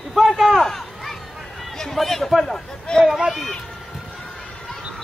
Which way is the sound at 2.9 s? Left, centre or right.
Left.